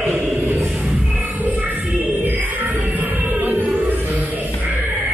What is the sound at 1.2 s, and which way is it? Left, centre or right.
Music, right.